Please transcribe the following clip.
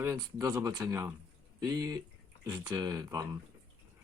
A więc do zobaczenia i życzę Wam.